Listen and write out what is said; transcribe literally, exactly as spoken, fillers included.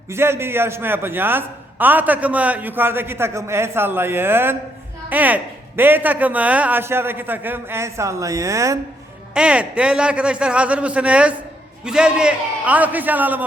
Güzel bir yarışma yapacağız. A takımı yukarıdaki takım el sallayın. Evet. B takımı aşağıdaki takım el sallayın. Evet değerli arkadaşlar, hazır mısınız? Güzel bir alkış alalım.